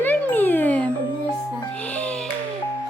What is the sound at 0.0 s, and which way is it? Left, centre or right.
Music, left.